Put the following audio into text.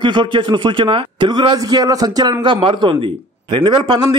కిషోర్ చేసిన సూచన తెలుగు రాజకీయాల్లో సంచలనంగా మారుతోంది. 2019.